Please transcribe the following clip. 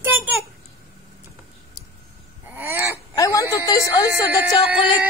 Take it. I want to taste also the chocolate.